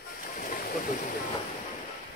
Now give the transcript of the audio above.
섞어주시면 됩니다.